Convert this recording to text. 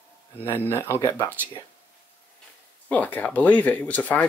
And then I'll get back to you. Well, I can't believe it. It was a 5